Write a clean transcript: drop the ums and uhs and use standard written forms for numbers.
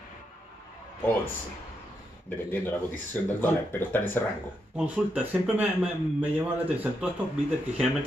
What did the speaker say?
11, dependiendo de la cotización del dólar, pero está en ese rango. Consulta, siempre me ha llamado la atención todos estos bitters que generalmente